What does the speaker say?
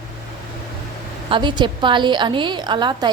అవి చెప్పాలి అని అలా.